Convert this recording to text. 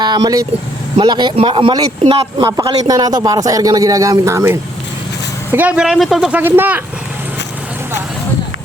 Maliit, malaki, maliit na, mapakaliit na nato para sa airgun na ginagamit namin. Sige, biray mo tuldok sa gitna.